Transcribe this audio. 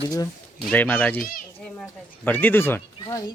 જય માતાજી. જય માતાજી. ભરી દીધું સોન? ભરી.